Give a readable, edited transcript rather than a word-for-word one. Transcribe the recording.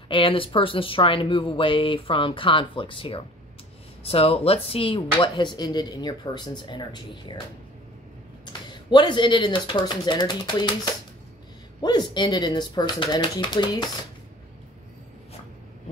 And this person's trying to move away from conflicts here. So let's see what has ended in your person's energy here. What has ended in this person's energy, please? What has ended in this person's energy, please?